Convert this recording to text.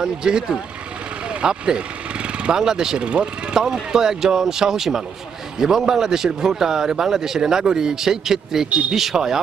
যেহেতু আপনি বাংলাদেশের অত্যন্ত একজন সাহসী মানুষ এবং বাংলাদেশের ভোটার, বাংলাদেশের নাগরিক, সেই ক্ষেত্রে একটি বিষয়।